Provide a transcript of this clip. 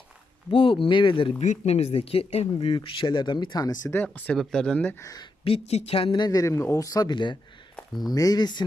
Bu meyveleri büyütmemizdeki en büyük şeylerden bir tanesi de, sebeplerden de bitki kendine verimli olsa bile meyvesini